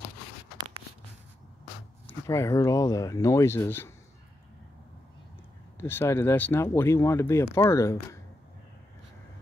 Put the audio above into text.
He probably heard all the noises. Decided that's not what he wanted to be a part of.